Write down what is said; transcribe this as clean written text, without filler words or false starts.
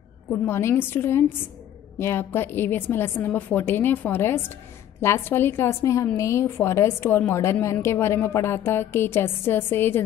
Good morning students, ये आपका EVS में लेसन नंबर 14 है, फॉरेस्ट। लास्ट वाली क्लास में हमने फॉरेस्ट और मॉडर्न मैन के बारे में पढ़ा था कि जैसे जैसे।